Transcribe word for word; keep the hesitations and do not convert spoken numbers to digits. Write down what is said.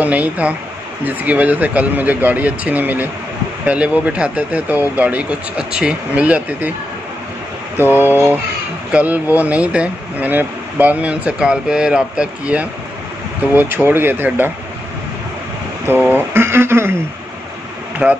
नहीं था, जिसकी वजह से कल मुझे गाड़ी अच्छी नहीं मिली। पहले वो बिठाते थे तो गाड़ी कुछ अच्छी मिल जाती थी, तो कल वो नहीं थे। मैंने बाद में उनसे कॉल पे राब्ता किया तो वो छोड़ गए थे अड्डा। तो रात।